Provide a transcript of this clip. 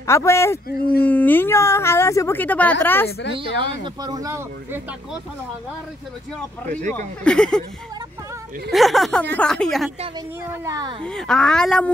Ah, pues, niños, háganse un poquito para atrás. Niños, háganse para un lado. Esta cosa los agarra y se los lleva para arriba. Vaya. Ha venido la... Ah, la